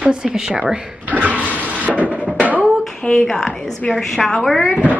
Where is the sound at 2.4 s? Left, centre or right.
Right.